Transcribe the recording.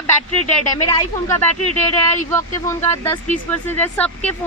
Battery dead है, मेरे iPhone का बैटरी डेड है, रिवॉक के फोन का 10-20% है, सबके फोन।